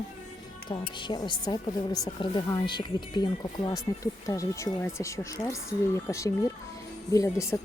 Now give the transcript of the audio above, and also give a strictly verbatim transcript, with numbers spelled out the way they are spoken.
Так, ще ось цей подивлюся кардиганчик від Пінко класний. Тут теж відчувається, що шерсть є, є кашемір біля десяти.